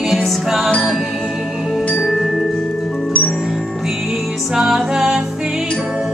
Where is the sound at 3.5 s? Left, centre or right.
Centre.